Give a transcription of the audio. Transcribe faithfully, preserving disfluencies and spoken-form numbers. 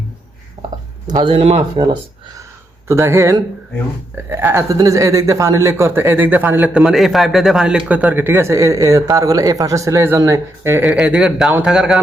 হাজিনা মাফি খালাস। তো দেখেন, এ- এতদিন যে এদিক দিয়ে পানি লিক করতে, এদিক দিয়ে পানি লিখতে, মানে এই পাইপটা দিয়ে পানি লিক করতে আর কি, ঠিক আছে? এ- এ তারগুলো এই পাশে ছিল, এই জন্য এদিকে ডাউন থাকার কারণে।